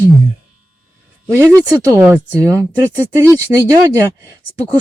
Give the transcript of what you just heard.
Ні. Уявіть ситуацію. 30-річний дядя.